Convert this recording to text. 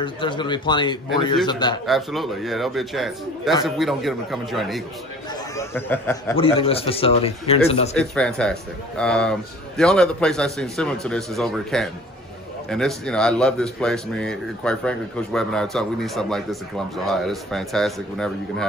There's going to be plenty more years of that. Absolutely. Yeah, there'll be a chance. That's if we don't get them to come and join the Eagles. What do you think of this facility here in Sandusky? It's fantastic. The only other place I've seen similar to this is over at Canton. And this, you know, I love this place. I mean, quite frankly, Coach Webb and I are talking, we need something like this in Columbus, Ohio. This is fantastic whenever you can have.